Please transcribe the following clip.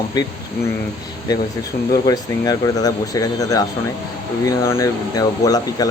Complete. দেখো, সুন্দর করে শৃঙ্গার করে তারা বসে গেছে তাদের আসনে। বিভিন্ন ধরনের গোলাপি কালার।